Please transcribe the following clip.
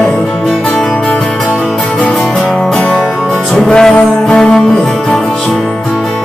To ride on a midnight train.